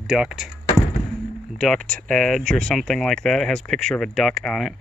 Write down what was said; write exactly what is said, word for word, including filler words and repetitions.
Duct, duct edge or something like that. It has a picture of a duck on it.